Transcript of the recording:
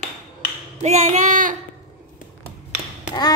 Bây giờ nha.